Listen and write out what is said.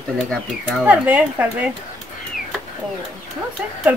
Le haya picado. Tal vez, tal vez. O, no sé, tal.